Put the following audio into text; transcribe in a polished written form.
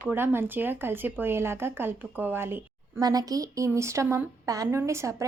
కూడా మంచిగా కలిసిపోయేలాగా కలుపుకోవాలి. మనకి ఈ మిశ్రమం ప్యాన్ నుండి సపరేట్.